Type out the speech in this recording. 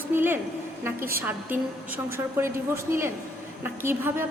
নিলেন, নাকি 7 দিন সংসার করে ডিভোর্স নিলেন, না কিভাবে?